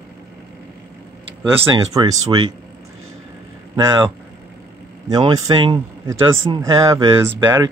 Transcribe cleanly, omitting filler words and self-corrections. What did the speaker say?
This thing is pretty sweet. Now, the only thing it doesn't have is battery